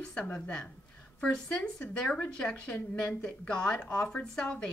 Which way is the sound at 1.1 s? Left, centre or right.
Centre.